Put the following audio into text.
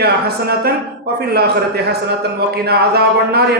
ஹஸனத்தன் வஃபில் ஆখিরাতি ஹஸனத்தன் வகினா அஸாபன்னார்.